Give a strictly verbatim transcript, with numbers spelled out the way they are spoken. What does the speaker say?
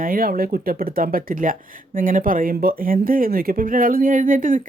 അതിന് അവളെ കുറ്റപ്പെടുത്താൻ പറ്റില്ല എന്നിങ്ങനെ പറയുമ്പോൾ എന്തേ എന്ന് ചോദിക്കും. അപ്പോൾ ഇവിടെ ഒരാൾ നീ എഴുന്നേറ്റ് നിൽക്കുക.